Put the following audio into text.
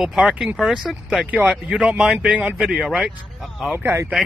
Parking person. Thank you. You don't mind being on video, right? Okay, thank